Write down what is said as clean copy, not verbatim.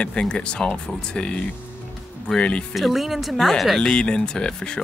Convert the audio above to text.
Think it's harmful to really feed. To lean into magic. Yeah, lean into it for sure.